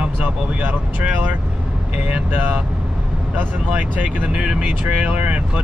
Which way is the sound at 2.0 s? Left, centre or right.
Right.